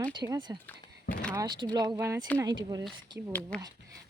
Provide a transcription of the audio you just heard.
ঠিক আছে? First blog বানাচ্ছি নাইটি পরে, কি বলবো আর।